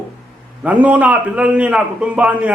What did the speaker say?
నన్ను, నా పిల్లల్ని, నా కుటుంబాన్ని.